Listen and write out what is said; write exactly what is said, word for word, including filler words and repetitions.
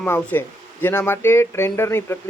આવશે, જેના માટે ટેન્ડરની પ્રક્રિયા.